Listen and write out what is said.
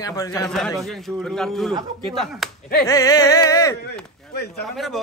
Unboxing dulu. Bentar dulu. Kita. Hei. Kamera.